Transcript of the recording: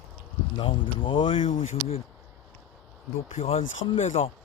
나무들, 어이구, 저게 높이가 한 3m.